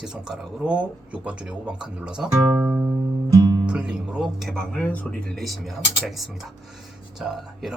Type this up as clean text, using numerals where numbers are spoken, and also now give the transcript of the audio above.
손가락으로 6번 줄에 5번 칸 눌러서 풀링으로 개방을 소리를 내시면 되겠습니다. 자, 이렇게.